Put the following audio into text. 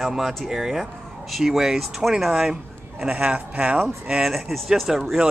Almonte area. She weighs 29 and a half pounds and is just a really